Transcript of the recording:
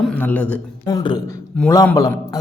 நல்லது. 3. முலாம்பழம்.